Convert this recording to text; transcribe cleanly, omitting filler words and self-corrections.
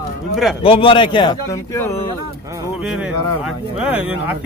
Bo'p bor aka.